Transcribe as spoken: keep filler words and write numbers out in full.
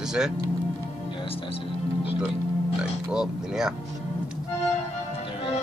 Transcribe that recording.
Is it? Yes, that's it. Like, well, then yeah. There we go.